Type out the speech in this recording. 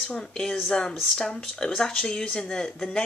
This one is stamped. It was actually using the